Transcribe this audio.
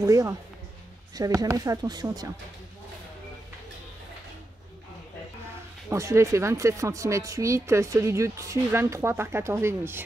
Ouvrir. J'avais jamais fait attention, tiens. Bon, celui-là, il fait 27 cm 8, celui du dessus, 23 par 14,5.